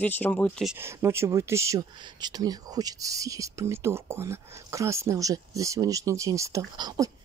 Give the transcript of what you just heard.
Вечером будет еще, ночью будет еще. Что-то мне хочется съесть помидорку. Она красная уже за сегодняшний день стала. Ой.